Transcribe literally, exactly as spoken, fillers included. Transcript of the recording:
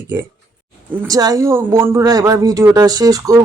যাই হোক বন্ধুরা, এবার ভিডিওটা শেষ করব।